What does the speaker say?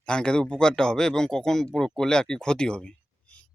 ধান খেতে উপকারটা হবে এবং কখন প্রয়োগ করলে আর কি ক্ষতি হবে।